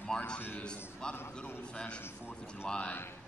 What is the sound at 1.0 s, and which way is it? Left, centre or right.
Speech, centre.